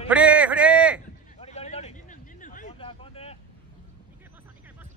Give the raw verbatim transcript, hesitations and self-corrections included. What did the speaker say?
フリーフリー。